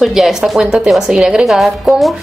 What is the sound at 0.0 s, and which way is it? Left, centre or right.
A woman's voice, centre.